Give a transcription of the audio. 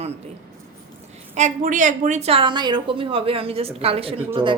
Only. 1 ভরি, 1 ভরি 4 আনা এরকমই হবে। আমি জাস্ট কালেকশনগুলো।